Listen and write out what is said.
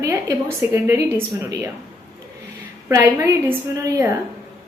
এবং secondary dysmenorrhoea. Primary dysmenorrhoea.